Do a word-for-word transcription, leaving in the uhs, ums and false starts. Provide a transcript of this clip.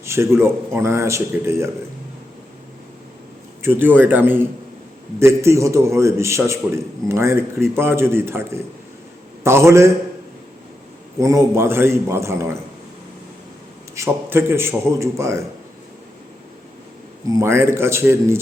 সেগুলো অনায়াসে কেটে যাবে। যদিও এটা আমি ব্যক্তিগতভাবে বিশ্বাস করি, মায়ের কৃপা যদি থাকে তাহলে কোনো বাধাই বাধা নয়। সবথেকে সহজ উপায় মায়ের কাছে নিজে।